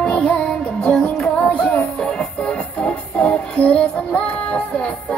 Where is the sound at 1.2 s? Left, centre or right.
Left.